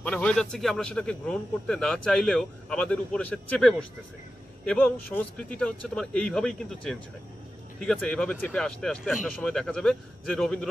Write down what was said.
মানে হয়ে যাচ্ছে কি, আমরা সেটাকে গ্রহণ করতে না চাইলেও আমাদের উপরে সে চেপে বসতেছে। এবং সংস্কৃতিটা হচ্ছে তোমার এইভাবেই কিন্তু চেঞ্জ হয়, ঠিক আছে? এইভাবে চেপে আসতে আসতে একটা সময় দেখা যাবে যে রবীন্দ্র।